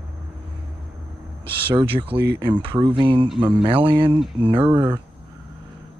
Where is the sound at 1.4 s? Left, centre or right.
Right.